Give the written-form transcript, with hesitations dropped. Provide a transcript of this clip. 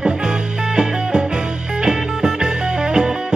(no speech)